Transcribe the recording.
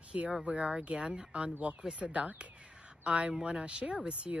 Here we are again on Walk with a Duck. I want to share with you